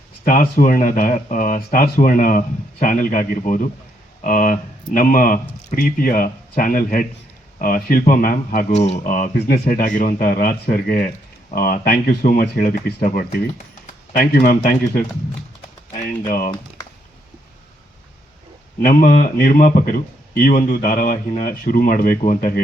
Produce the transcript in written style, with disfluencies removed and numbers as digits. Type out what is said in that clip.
Star ಸುವರ್ಣ ಚಾನೆಲ್ಗಾಗಿರ್ಬೋದು, ನಮ್ಮ ಪ್ರೀತಿಯ channel head Shilpa ma'am ಹಾಗೂ ಬಿಸ್ನೆಸ್ ಹೆಡ್ ಆಗಿರುವಂಥ ರಾಜ್ ಸರ್ಗೆ thank you so much ಹೇಳೋದಕ್ಕೆ ಇಷ್ಟಪಡ್ತೀವಿ. Thank you, ma'am. Thank you, sir. And ನಮ್ಮ ನಿರ್ಮಾಪಕರು ಈ ಒಂದು ಧಾರಾವಾಹಿನ ಶುರು ಮಾಡಬೇಕು ಅಂತ ಹೇಳಿ.